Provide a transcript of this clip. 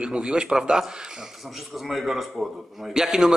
mówiłeś, prawda? Tak, to są wszystko z mojego rozpłodu. Jaki numer?